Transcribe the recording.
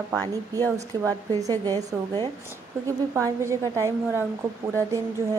पानी पिया, उसके बाद फिर से गए सो गए, क्योंकि अभी 5 बजे का टाइम हो रहा है, उनको पूरा दिन जो है।